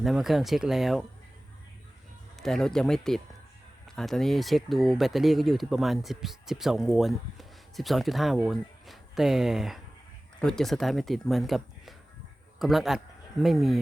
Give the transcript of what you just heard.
น้ำมันเครื่องเช็คแล้ว แต่รถยังไม่ติด ตอนนี้เช็คดูแบตเตอรี่ก็อยู่ที่ประมาณ10 12 โวลต์ 12.5 โวลต์ แต่ รถยังสตาร์ทไม่ติดเหมือนกับ กำลังอัดไม่มี